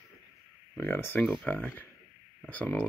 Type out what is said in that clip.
We got a single pack. I saw a